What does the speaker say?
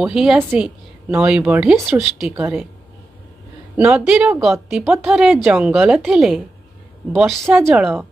ବୋହି ଆସି ନଈ ବଢ଼ି ସୃଷ୍ଟି କରେ। ନଦୀର ଗତିପଥରେ ଜଙ୍ଗଲ ଥିଲେ ବର୍ଷା ଜଳ।